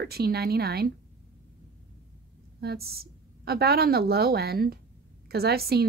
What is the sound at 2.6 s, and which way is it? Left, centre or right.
Speech, right.